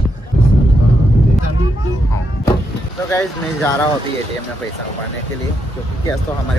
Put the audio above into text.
तो गाइस मैं जा रहा हूँ अभी ATM में पैसा उपाड़ने के लिए, क्योंकि कैश तो हमारे।